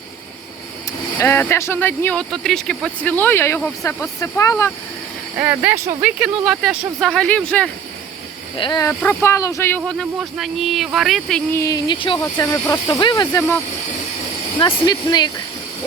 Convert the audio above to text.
Те, що на дні ото трішки поцвіло, я його все посипала. Дещо викинула, те, що взагалі вже пропало, вже його не можна ні варити, ні нічого. Це ми просто вивеземо на смітник.